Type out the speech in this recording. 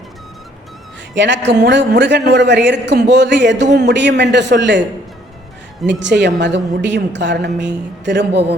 எனக்கு முருகன் ஒருவர் இருக்கும்போது எதுவும் முடியும் என்று சொல்லு. நிச்சயம் அது முடியும். காரணமே திரும்பவும்.